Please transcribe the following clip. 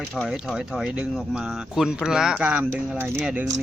ถอยถอยถอยดึงออกมา คุณพระ ดึงกล้ามดึงอะไรเนี่ยดึง